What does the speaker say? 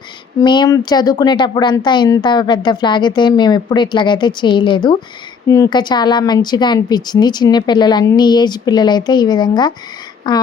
మేము చదువుకునేటప్పుడు అంతా ఇంత పెద్ద ఫ్లాగ్ అయితే మేము ఎప్పుడు ఇట్లాగైతే చేయలేదు. ఇంకా చాలా మంచిగా అనిపించింది. చిన్న పిల్లలు, అన్ని ఏజ్ పిల్లలు అయితే ఈ విధంగా.